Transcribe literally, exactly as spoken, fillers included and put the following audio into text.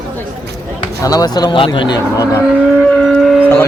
নানা ভাই, সালাম আলাইকুম। সালাম।